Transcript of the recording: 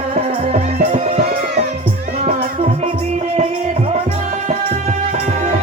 মা তুমি ফিরে এসো না।